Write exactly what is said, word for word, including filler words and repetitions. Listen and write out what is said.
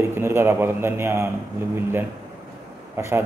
ഒരു കഥാപാത്രം തന്നെയാണ് ഇതിൽ വില്ലൻ. പക്ഷേ.